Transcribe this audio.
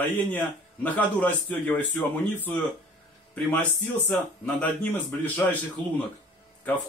На ходу расстегивая всю амуницию, примостился над одним из ближайших лунок. Ко